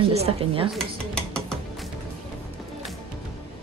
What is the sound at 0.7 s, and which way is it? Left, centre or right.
Dishes, centre.